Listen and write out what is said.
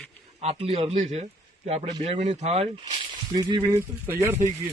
આટલી અર્લી છે કે આપણે બે વીણી થાય, ત્રીજી વીણી તૈયાર થઈ ગઈ.